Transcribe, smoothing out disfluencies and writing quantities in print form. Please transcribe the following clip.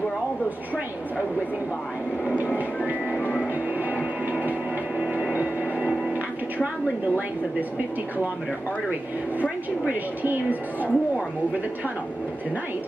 Where all those trains are whizzing by. After traveling the length of this 50-kilometer artery, French and British teams swarm over the tunnel. Tonight,